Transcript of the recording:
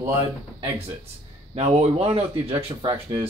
Blood exits. Now what we want to know what the ejection fraction is.